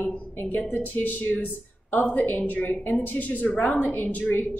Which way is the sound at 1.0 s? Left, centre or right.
Left.